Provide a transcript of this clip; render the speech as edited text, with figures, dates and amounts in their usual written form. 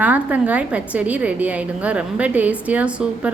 நார்த்தங்காய் பச்சடி ரெடி ஆகிடுங்க. ரொம்ப டேஸ்டியாக சூப்பர்.